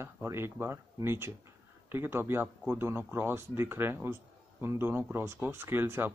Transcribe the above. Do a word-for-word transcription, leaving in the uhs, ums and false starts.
और एक बार नीचे, ठीक है। तो अभी आपको दोनों क्रॉस दिख रहे हैं, उस उन दोनों क्रॉस को स्केल से आप।